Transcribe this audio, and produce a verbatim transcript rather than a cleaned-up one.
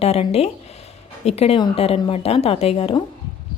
ఉంటారండి, ఇక్కడే ఉంటారనమాట తాతయ్య గారు.